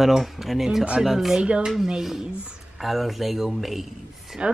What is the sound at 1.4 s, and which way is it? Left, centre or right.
Speech, right.